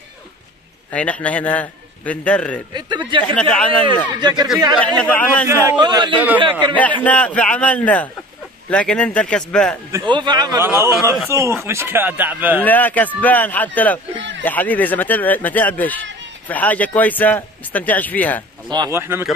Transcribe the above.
هي نحن هنا بندرب. انت بتجاكر. إحنا في عملنا. بتجاكر فيه على إحنا في عملنا. هو اللي بيجاكر. إحنا في عملنا، لكن انت الكسبان. هو في عمله. هو مبسوط مش قاعد تعبان. لا كسبان حتى لو يا حبيبي إذا ما تعبش في حاجة كويسة ما استمتعش فيها. صح. وإحنا.